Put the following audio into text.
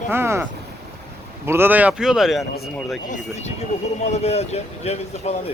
Ha. Burada da yapıyorlar yani bizim oradaki gibi. Ama sizinki gibi hurmalı veya cevizli falan değil.